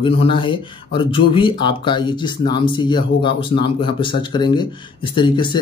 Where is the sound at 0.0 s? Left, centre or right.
Centre.